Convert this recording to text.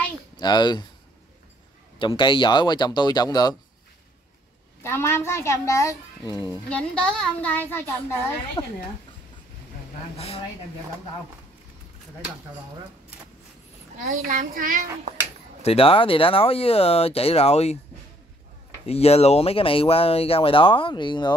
Ừ. Trồng cây giỏi quá, trồng tôi trồng được. Trồng ông sao trồng được? Ừ. Nhìn tướng ông đây sao trồng được? Ừ, làm sao? Thì đó thì đã nói với chị rồi. Thì giờ lùa mấy cái này qua ra ngoài đó thì nữa.